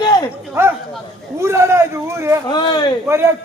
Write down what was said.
ஊராடா இது ஊரு? ஒரே.